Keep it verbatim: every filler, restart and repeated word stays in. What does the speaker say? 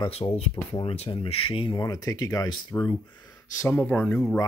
Olds Performance and Machine. Want to take you guys through some of our new